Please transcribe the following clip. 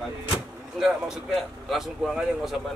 Enggak, maksudnya langsung pulang aja, nggak usah main.